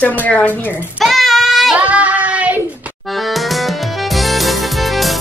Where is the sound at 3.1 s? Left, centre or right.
Centre.